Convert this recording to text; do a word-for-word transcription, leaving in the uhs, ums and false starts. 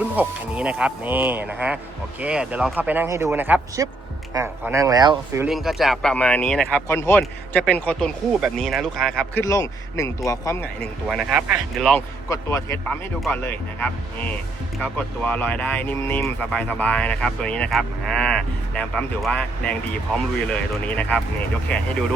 รุ่น หก คันนี้นะครับนี่นะฮะโอเค เดี๋ยวลองเข้าไปนั่งให้ดูนะครับชึบอ่าพอนั่งแล้ว feeling ก็จะประมาณนี้นะครับ control จะเป็น control คู่แบบนี้นะลูกค้าครับขึ้นลง หนึ่ง ตัวคว่ำหงาย หนึ่ง ตัวนะครับอ่ะเดี๋ยวลองกดตัว test ปั๊มให้ดูก่อนเลยนะครับนี่ก็กดตัวลอยได้นิ่มๆ สบายๆนะครับตัวนี้นะครับอ่าแรงปั๊มถือว่าแรงดีพร้อมลุยเลยตัวนี้นะครับนี่ยกแขนให้ดู